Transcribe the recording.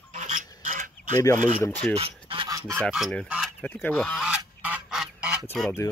Maybe I'll move them too this afternoon. I think I will. That's what I'll do.